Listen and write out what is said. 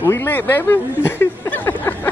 We lit, baby.